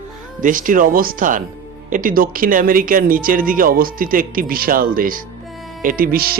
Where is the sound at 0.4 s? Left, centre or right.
Right.